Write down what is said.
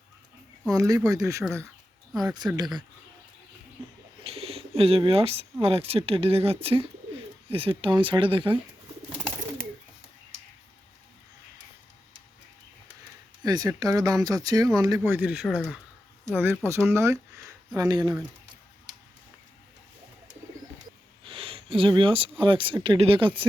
Only 3500 টাকা। আর এক set দেখায়। এই যে ভিউয়ার্স, আর এক সেট টেডি দেখাচ্ছি। এই সেটটা আমি ছাড়ে দেখাই। এই সেটটারও দাম চাচ্ছি অনলি 3500 টাকা। যাদের পছন্দ হয় তারা নিয়ে নেবেন। এই যে ভিউয়ার্স, আর এক সেট টেডি দেখাচ্ছি।